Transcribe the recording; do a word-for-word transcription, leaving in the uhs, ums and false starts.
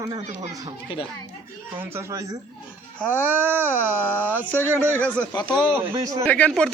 পঞ্চাশ পাইছে। হ্যাঁ, সেকেন্ড হয়ে গেছে। কত? সেকেন্ড।